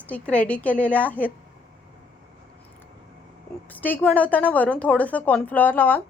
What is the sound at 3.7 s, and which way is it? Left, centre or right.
A woman's voice, centre.